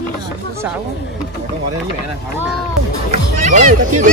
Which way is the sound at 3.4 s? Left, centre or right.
Right.